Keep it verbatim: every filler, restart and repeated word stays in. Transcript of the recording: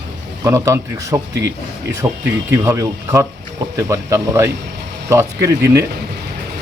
গণতান্ত্রিক শক্তি, এই শক্তিকে কীভাবে উৎখাত করতে পারি তার লড়াই। তো আজকের দিনে।